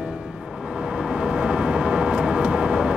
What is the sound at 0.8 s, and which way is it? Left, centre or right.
Vehicle, centre.